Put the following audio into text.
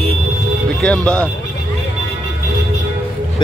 بكام بقى؟